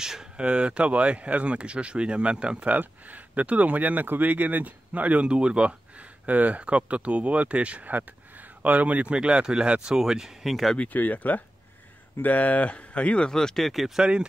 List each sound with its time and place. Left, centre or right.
0.0 s speech: centre
10.8 s speech: left; by 14.2 s centre